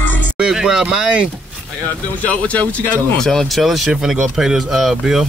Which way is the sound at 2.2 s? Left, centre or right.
Centre.